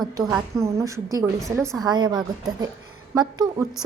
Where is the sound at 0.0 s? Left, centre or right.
Centre.